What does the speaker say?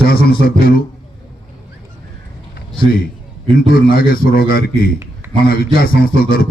శాసనసభ్యులు శ్రీ ఇంటూరి నాగేశ్వరరావు గారికి మన విద్యా సంస్థల తరపు.